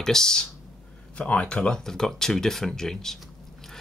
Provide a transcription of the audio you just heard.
for eye colour. They've got two different genes.